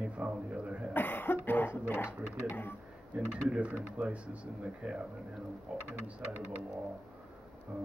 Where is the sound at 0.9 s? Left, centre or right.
Left.